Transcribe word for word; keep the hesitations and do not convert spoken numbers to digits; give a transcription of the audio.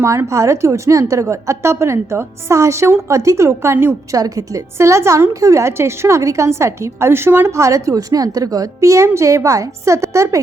भारत योजनेअंतर्गत आतापर्यंत सहाशेहून अधिक लोकांनी उपचार घेतले. चला जाणून घेऊया ज्येष्ठ नागरिकांसाठी आयुष्यमान भारत योजनेअंतर्गत पीएम जे वाय सत्तर.